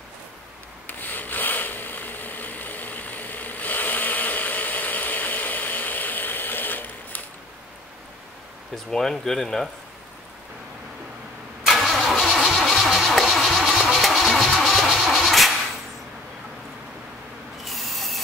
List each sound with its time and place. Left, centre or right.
0.8 s a sound: left
8.7 s speech: centre
11.6 s vehicle: centre
14.9 s music: centre
17.6 s rub: centre